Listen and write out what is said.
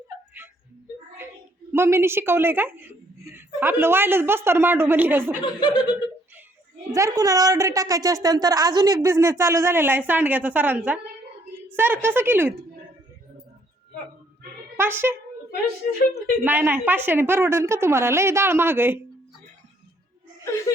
मम्मीने शिकवलंय काय? आपलं वायलच बसताना मांडू म्हणली असं. जर कुणाला ऑर्डर टाकायची असतील तर अजून एक बिझनेस चालू झालेला आहे सांडग्याचा सरांचा. सर, कसं किलो आहेत? 500? नाही नाही, 500ने परवडेल का तुम्हाला? लय डाळ महाग आहे.